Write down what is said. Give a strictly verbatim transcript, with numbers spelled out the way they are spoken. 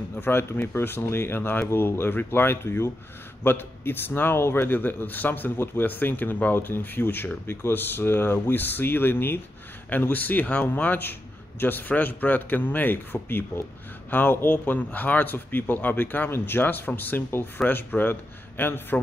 Write to me personally and I will uh, reply to you. But it's now already the, something what we're thinking about in future, because uh, we see the need and we see how much just fresh bread can make for people, how open hearts of people are becoming just from simple fresh bread and from.